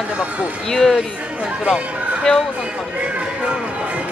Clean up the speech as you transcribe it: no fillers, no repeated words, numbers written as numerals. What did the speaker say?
맞고 이의리 선수랑 최영우 선수가 최영우 선수.